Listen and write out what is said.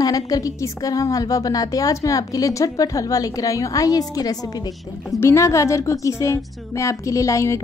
मेहनत करके किसकर हम हलवा बनाते हैं। आज मैं आपके लिए झटपट हलवा लेकर आई हूँ। आइए इसकी रेसिपी देखते हैं। बिना गाजर को किसे मैं आपके लिए लाई हूँ एक।